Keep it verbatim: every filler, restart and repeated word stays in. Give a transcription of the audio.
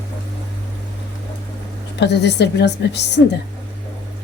Şu patatesler biraz pişsin de.